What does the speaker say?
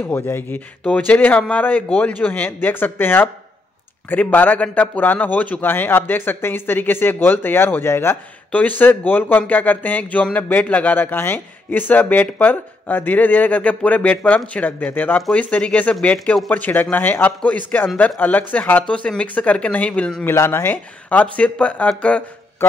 हो जाएगी। तो चलिए हमारा ये घोल जो है देख सकते हैं आप करीब 12 घंटा पुराना हो चुका है। आप देख सकते हैं इस तरीके से ये घोल तैयार हो जाएगा। तो इस घोल को हम क्या करते हैं, जो हमने बेट लगा रखा है इस बेट पर धीरे धीरे करके पूरे बेट पर हम छिड़क देते हैं। तो आपको इस तरीके से बेट के ऊपर छिड़कना है, आपको इसके अंदर अलग से हाथों से मिक्स करके नहीं मिलाना है। आप सिर्फ एक